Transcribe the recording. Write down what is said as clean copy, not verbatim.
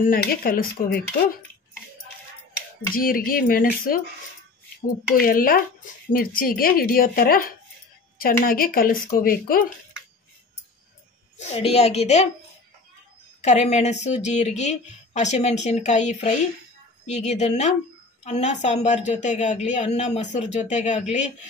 ಚೆನ್ನಾಗಿ ಕಲಿಸ್ಕೋಬೇಕು. ಜೀರಿಗೆ, ಮೆಣಸು, ಉಪ್ಪು ಎಲ್ಲ ಮಿರ್ಚಿಗೆ ಹಿಡಿಯೋ ಥರ ಚೆನ್ನಾಗಿ ಕಲಿಸ್ಕೋಬೇಕು. ರೆಡಿಯಾಗಿದೆ ಕರಿಮೆಣಸು, ಜೀರಿಗೆ, ಹಸಿಮೆಣಸಿನ್ಕಾಯಿ ಫ್ರೈ. ಈಗ ಇದನ್ನು ಅನ್ನ ಸಾಂಬಾರು ಜೊತೆಗಾಗಲಿ, ಅನ್ನ ಮೊಸರು ಜೊತೆಗಾಗಲಿ.